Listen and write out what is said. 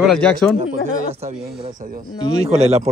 Al Jackson. La Porfiria ya está bien, gracias a Dios. No, híjole, la